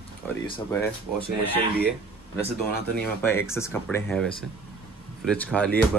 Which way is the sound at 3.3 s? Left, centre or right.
Centre.